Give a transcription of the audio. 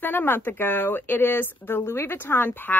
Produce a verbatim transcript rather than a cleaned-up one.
Than a month ago. It is the Louis Vuitton